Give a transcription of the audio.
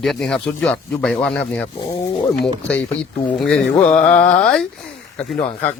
เด็ดนี่ครับสุดยอดอยู่ใบอ่อนนะครับนี่ครับโอ้ยหมกใส่พระอีตูงเลยนี่เว้ยครับพี่น้องครับ